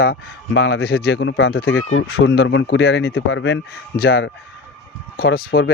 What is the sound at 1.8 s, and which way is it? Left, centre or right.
Speech, left.